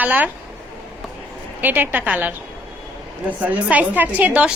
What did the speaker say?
Colour, এটা একটা colour. Size থাকছে 10।